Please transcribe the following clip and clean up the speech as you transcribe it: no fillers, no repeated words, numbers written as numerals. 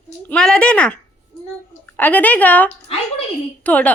मला दे ना. अगं दे ग. आई कुठे गेली? थोडं.